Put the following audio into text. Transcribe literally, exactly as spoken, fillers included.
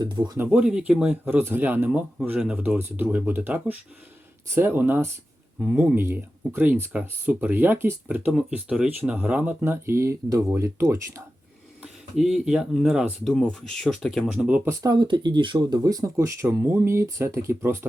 Двох наборів, які ми розглянемо вже невдовзі, другий буде також. Це у нас мумії. Українська суперякість, при тому історична, грамотна і доволі точна. І я не раз думав, що ж таке можна було поставити, і дійшов до висновку, що мумії — це таки просто.